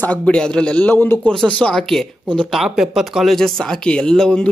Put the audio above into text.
ಹಾಕ್ಬಿಡಿ, ಅದರಲ್ಲಿ ಎಲ್ಲ ಒಂದು ಕೋರ್ಸಸ್ಸು ಹಾಕಿ, ಒಂದು ಟಾಪ್ 70 ಕಾಲೇಜಸ್ ಹಾಕಿ, ಎಲ್ಲ ಒಂದು.